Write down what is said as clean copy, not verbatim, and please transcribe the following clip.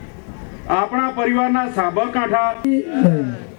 આપણા પરિવારના સાબરકાંઠા.